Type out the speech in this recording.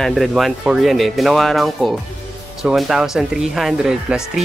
1,400 yan eh. Tinawaran ko. So, 1,300 plus